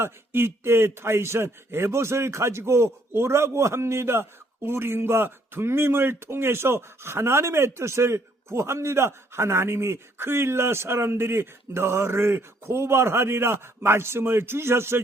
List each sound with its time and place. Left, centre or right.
0.0 s a man's voice: right